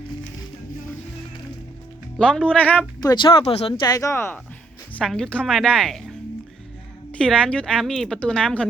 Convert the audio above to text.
ลองดูนะครับเผื่อชอบเผื่อสนใจก็ สั่งยุทธเข้ามาได้ ที่ร้านยุทธอาร์มี่ประตูน้ำขอน